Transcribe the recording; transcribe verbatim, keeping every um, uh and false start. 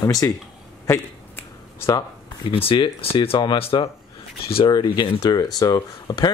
Let me see. Hey, stop. You can see it? See it's all messed up? She's already getting through it. So apparently